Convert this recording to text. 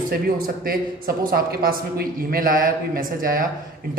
उससे भी हो सकते हैं। सपोज आपके पास में कोई ईमेल आया, कोई मैसेज आया।